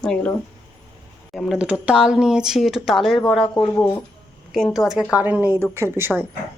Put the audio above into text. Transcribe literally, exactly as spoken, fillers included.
এগুলো। আমরা দুটো তাল নিয়েছি, একটু তালের বড়া করব, কিন্তু আজকে কারেন্ট নেই, দুঃখের বিষয়।